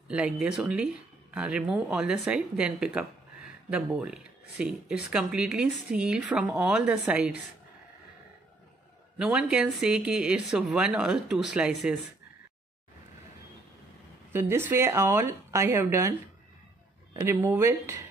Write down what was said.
Like this only. Remove all the side, then pick up the bowl. See, it's completely sealed from all the sides. No one can say ki it's one or two slices. So this way all I have done, remove it.